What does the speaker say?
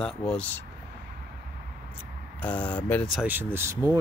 That was meditation this morning.